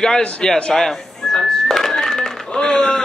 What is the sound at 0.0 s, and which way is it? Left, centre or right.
Speech, centre.